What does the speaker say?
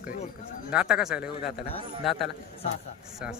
एकच. दाता कसा आहे हो दाताला? दाताला सहा. सहा.